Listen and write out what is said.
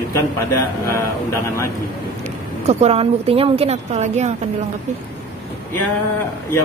Pada undangan lagi. Kekurangan buktinya mungkin apa lagi yang akan dilengkapi? Ya.